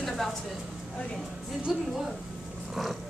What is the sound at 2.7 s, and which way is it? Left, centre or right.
Speech, centre.